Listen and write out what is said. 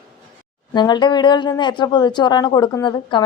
നിങ്ങളുടെ വീടുകളിൽ നിന്ന് എത്ര പൊതിച്ചോറാണ് കൊടുക്കുന്നത്?